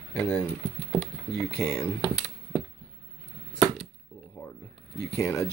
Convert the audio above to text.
And then you can, it's a little hard, you can